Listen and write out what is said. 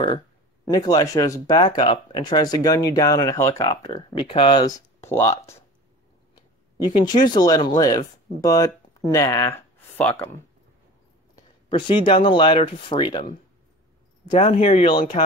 Nikolai shows back up and tries to gun you down in a helicopter, because plot. You can choose to let him live, but nah, fuck him. Proceed down the ladder to freedom. Down here you'll encounter